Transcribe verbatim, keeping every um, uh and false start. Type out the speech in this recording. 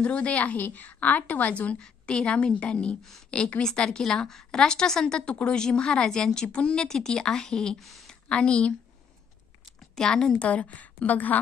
चंद्रोदय आहे आठ वाजून तेरा मिनिटांनी. एकवीस तारखेला राष्ट्रसंत तुकडोजी महाराज यांची पुण्यतिथी आहे. आणि त्यानंतर बघा.